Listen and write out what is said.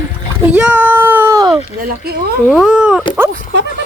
Yo! Lalaki oh. Oh! Oops!